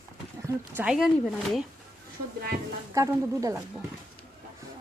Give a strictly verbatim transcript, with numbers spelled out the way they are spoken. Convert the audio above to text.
এখন জায়গা নিবে না রে, কার্টুন তো দুটা লাগবো।